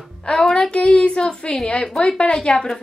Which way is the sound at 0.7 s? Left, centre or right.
Left.